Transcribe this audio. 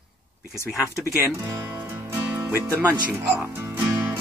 Because we have to begin with the munching part.